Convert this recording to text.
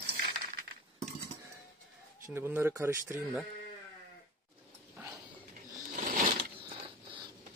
Şimdi bunları karıştırayım ben.